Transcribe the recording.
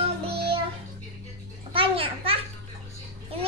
Mobil. Apanya apa? Ini.